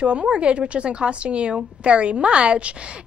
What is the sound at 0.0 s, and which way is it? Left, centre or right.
Speech, right.